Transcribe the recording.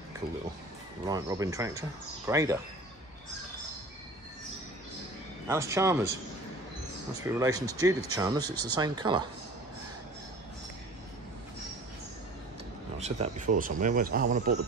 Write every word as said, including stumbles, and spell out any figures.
Cool little Reliant Robin tractor. Grader. Allis Chalmers. Must be in relation to Judith Chalmers, it's the same colour. I said that before somewhere. Where's, oh, when I bought the